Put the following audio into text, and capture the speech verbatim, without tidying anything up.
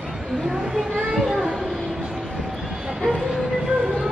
色あせないように私の。